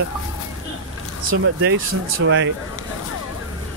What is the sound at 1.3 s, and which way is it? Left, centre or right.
Speech, right.